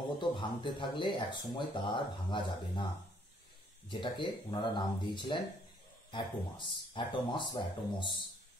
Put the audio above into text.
ক্রমাগত ভাঙতে থাকলে একসময় তার ভাঙা যাবে না, যেটাকে ওনারা নাম দিয়েছিলেন অ্যাটোমাস, অ্যাটোমাস বা অ্যাটোমস।